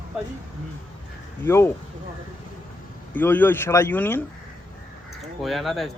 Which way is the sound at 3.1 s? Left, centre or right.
Centre.